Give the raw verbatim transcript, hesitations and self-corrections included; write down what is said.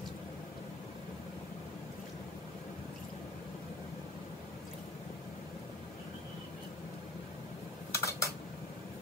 (no speech)